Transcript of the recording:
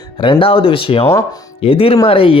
ரெண்டாவது விஷயம், எதிர்மறை.